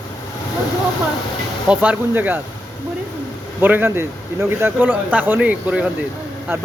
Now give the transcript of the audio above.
হফার কোন জায়গা? বড়ইকান্দি। ইনো কিতা তাখনি বড়ইকান্দি। আর।